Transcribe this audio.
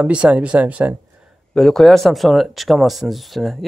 Bir saniye, bir saniye, bir saniye. Böyle koyarsam sonra çıkamazsınız üstüne.